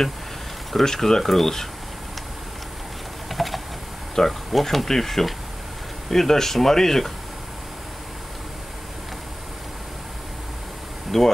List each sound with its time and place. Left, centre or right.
0.8 s speech: centre
3.3 s a sound: centre
4.1 s speech: centre
11.1 s speech: centre